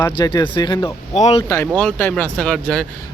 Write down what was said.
বাস যাইতেছে এখানে, all time রাস্তাঘাট যায়।